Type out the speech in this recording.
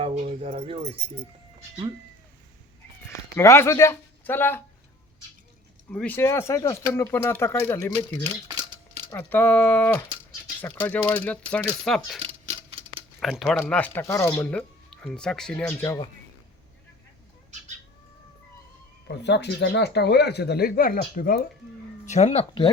जरा व्यवस्थित. हं? मग असू द्या, चला. विषय असाच असतो ना, पण आता काय झालं माहिती का? आता सकाळच्या वाजल्यात 7:30 आणि थोडा नाश्ता करावा म्हणलं. आणि साक्षीने आमच्या बघा, पण साक्षीचा नाश्ता होय अर्षदा लईच भारी लागतोय का? छान लागतोय.